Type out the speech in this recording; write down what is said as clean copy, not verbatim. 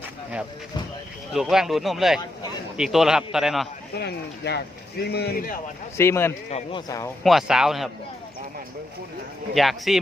นะครับ ลูกว่างดูดนมเลย อีกตัวแล้วครับเท่าไหร่เนาะ ตัวนั้นอยาก40,000 40,000 กับงัวสาว หัวสาวนะครับ อยากสี่